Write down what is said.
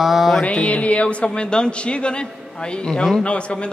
Porém, ele é o escapamento da antiga, né? Aí não, o escapamento.